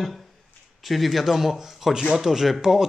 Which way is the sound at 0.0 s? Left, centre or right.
Centre.